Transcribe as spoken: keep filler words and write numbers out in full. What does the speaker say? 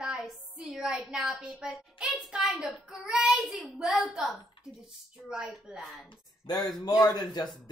I see right now, people. It's kind of crazy. Welcome to the Stripelands. There is more than just